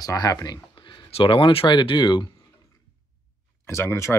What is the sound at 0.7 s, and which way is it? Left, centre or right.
Speech, left.